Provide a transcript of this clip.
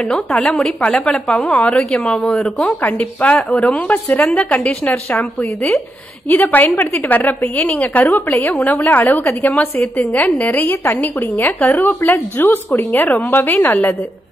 தலைமுடி பளபளப்பாகவும் ஆரோக்கியமாகவும் இருக்கும். கண்டிப்பா ரொம்ப சிறந்த கண்டிஷனர் ஷாம்பு இது. இதை பயன்படுத்திட்டு வர்றப்பயே நீங்க கருவேப்பிலைய உணவுல அளவுக்கு அதிகமா சேர்த்துங்க. நிறைய தண்ணி குடிங்க. கருவேப்பிலை ஜூஸ் குடிங்க, ரொம்பவே நல்லது.